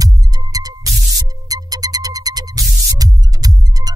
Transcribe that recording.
(no speech)